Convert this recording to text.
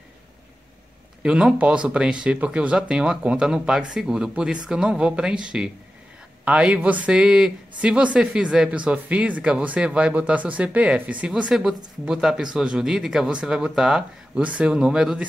Eu não posso preencher porque eu já tenho uma conta no PagSeguro, por isso que eu não vou preencher. Aí você, se você fizer pessoa física, você vai botar seu CPF. Se você botar pessoa jurídica, você vai botar o seu número de